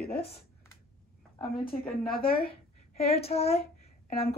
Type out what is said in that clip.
This. I'm going to take another hair tie and I'm